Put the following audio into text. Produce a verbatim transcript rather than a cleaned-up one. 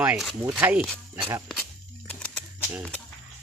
อยหมูไทยนะครับ เออ